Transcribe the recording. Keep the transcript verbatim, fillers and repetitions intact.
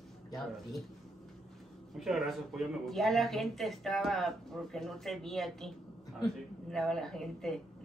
Ya vi. Muchas gracias, pues ya me voy. Ya la gente estaba, porque no te vi aquí. Ah, sí. Andaba la gente.